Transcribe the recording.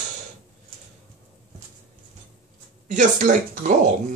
Just like gone.